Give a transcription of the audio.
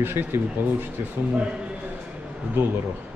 6, и вы получите сумму в долларах.